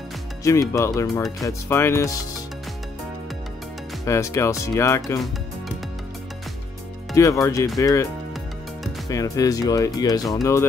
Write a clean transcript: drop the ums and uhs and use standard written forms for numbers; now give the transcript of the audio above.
Jimmy Butler, Marquette's Finest. Pascal Siakam. Do have RJ Barrett. Fan of his, you guys all know that.